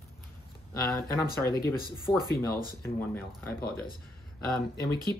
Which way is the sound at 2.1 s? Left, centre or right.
Centre.